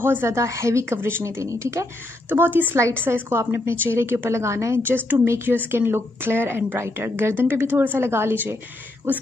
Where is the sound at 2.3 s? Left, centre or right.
Right.